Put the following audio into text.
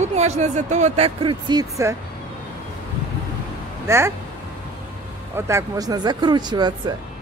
Тут можно зато вот так крутиться. Да? Вот так можно закручиваться.